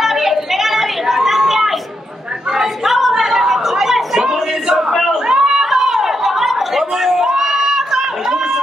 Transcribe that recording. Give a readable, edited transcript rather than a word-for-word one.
Bien, pégala bien, bastante aire. Vamos, Flaca, que tú puedes. Come on, Isabel. Vamos, vamos.